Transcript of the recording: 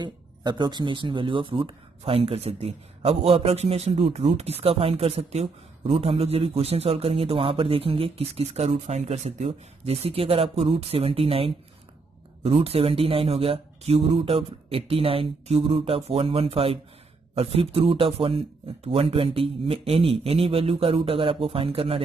Approximation value of root find कर सकते हैं। अब वो अप्रोक्सीमेशन रूट किसका फाइंड कर सकते हो, रूट हम लोग जब भी क्वेश्चन सॉल्व करेंगे तो वहां पर देखेंगे किस किस का रूट फाइंड कर सकते हो। जैसे कि अगर आपको रूट 79 हो गया, cube root of 89, cube root of 115 और fifth root of 120 में एनी वैल्यू का रूट अगर आपको फाइंड करना।